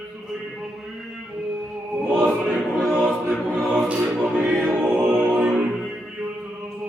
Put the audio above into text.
Вислухай і помилуй. Господи, помилуй, Господи, помилуй, Господи, помилуй.